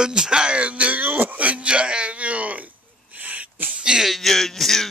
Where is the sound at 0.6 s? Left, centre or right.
Right.